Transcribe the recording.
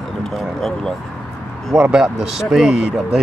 In the town of Appalachia. What about the speed of